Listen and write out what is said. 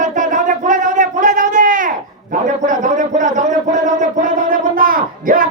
जाऊ दे पुढे, जाऊ दे पुढे, जाऊ दे, जाऊ दे पुढे, जाऊ दे पुढे, जाऊ दे पुढे, जाऊ दे पुढे, जाऊ दे पुन्हा. घ्या.